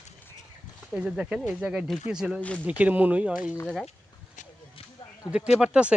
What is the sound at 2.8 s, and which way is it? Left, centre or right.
Speech, right.